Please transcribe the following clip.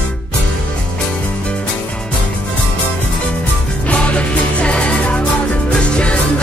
More than content, I was a Christian.